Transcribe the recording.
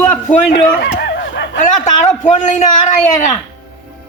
આ ફોન રહ્યો. અલા, તારો ફોન લઈને આરા યાર.